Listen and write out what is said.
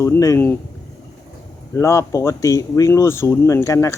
01 รอบปกติวิ่งรูด0เหมือนกันนะ